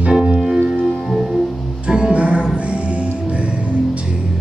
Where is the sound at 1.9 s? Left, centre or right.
Right.